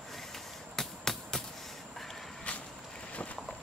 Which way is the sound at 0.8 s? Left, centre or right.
Centre.